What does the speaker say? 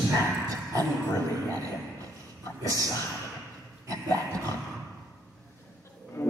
Snapped angrily at him from this side and that.